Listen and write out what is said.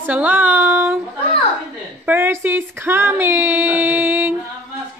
Along. Percy's coming.